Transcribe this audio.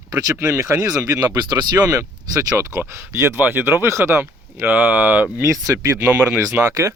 Причіпний механізм, він на быстросъёме, все чітко. Є два гідровиходи, місце під номерні знаки.